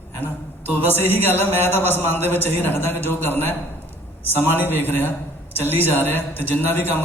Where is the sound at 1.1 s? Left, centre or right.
Left.